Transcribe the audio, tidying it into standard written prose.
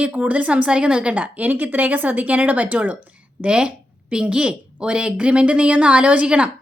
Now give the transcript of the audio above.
കൂടുതൽ സംസാരിക്കാൻ നിൽക്കണ്ട, എനിക്ക് ഇത്രയൊക്കെ ശ്രദ്ധിക്കാനായിട്ട് പറ്റുള്ളൂ. ദേ പിങ്കി, ഒരു എഗ്രിമെന്റ് നീയൊന്ന് ആലോചിക്കണം.